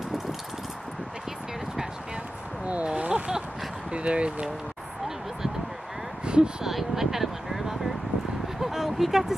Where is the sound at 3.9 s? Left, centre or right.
Right.